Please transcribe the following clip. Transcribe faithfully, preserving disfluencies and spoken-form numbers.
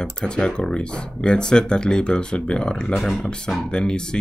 Categories. We had said that label should be our lorem ipsum. Then you see.